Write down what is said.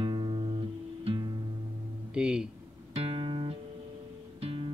D.